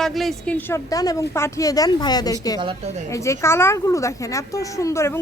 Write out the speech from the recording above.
লাগলে স্ক্রিনশট দেন এবং পাঠিয়ে দেন ভাইয়াদেরকে। কালারটাও দেখেন। এই যে কালারগুলো দেখেন এত সুন্দর এবং।